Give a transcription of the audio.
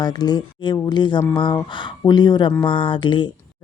ಆಗಲಿ, ಹುಲಿಗಮ್ಮ, ಹುಲಿಯೂರಮ್ಮ ಆಗಲಿ.